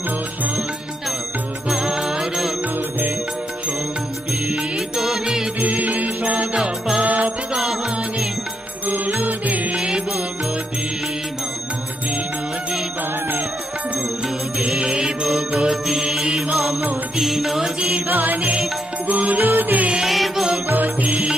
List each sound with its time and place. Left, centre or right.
1.7 s music: centre
4.5 s music: centre
5.8 s mantra: right
6.5 s music: centre
7.0 s music: right
9.1 s music: right
9.8 s music: centre
14.7 s music: centre
15.2 s mantra: centre
17.2 s music: centre
18.0 s music: right
20.1 s music: centre
20.6 s music: right
21.1 s music: centre